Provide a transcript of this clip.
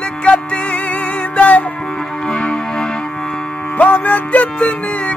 کٹیندے، بھاویں جتنی۔